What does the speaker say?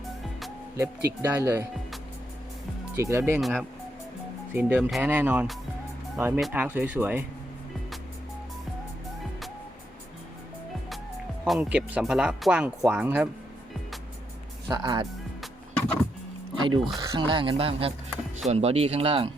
เล็บจิกได้เลย จิกแล้วเด้งครับ ซีลเดิมแท้แน่นอน รอยเม็ดอาร์คสวยๆ ห้องเก็บสัมภาระกว้างขวางครับ สะอาด ให้ดูข้างล่างกันบ้างครับ ส่วน body ข้างล่าง